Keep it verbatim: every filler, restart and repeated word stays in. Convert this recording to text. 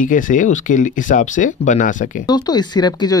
तरीके से उसके हिसाब से बना सकें। दोस्तों इस सिरप की जो